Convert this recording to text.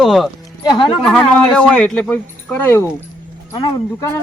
એ હાનો કોકનો હાનો હાલે હોય એટલે પછી કરે એવું. અને દુકાને.